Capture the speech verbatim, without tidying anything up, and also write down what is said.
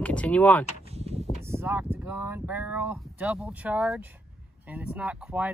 Continue on. This is octagon barrel, double charge, and it's not quite